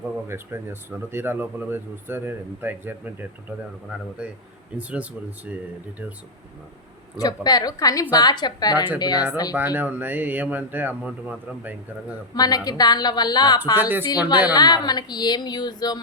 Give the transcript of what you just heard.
ఒక ఎక్స్ప్లెయిన్ చేస్తున్నారు. తీరా లోపల పోయి చూస్తే నేను ఎంత ఎక్సైట్మెంట్ ఎట్టుంటుంది అనుకున్నా. అడిగితే ఇన్సూరెన్స్ గురించి డీటెయిల్స్ చెప్తున్నారు లోపల. చెప్పారు కానీ బాగా చెప్పారండి. చెప్పినారు, బాగానే ఉన్నాయి. ఏమంటే అమౌంట్ మాత్రం భయంకరంగా చెప్తున్నారు. మనకి దాని వల్ల ఆ నచ్చితే పాలసీల తీసుకోండి అని అన్నారు. వల్ల మనకి ఏం యూజ్.